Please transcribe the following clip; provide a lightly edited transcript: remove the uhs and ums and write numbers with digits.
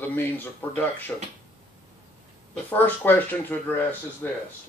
The means of production. The first question to address is this.